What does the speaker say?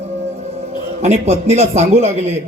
आणि पत्नीला सांगू लागले.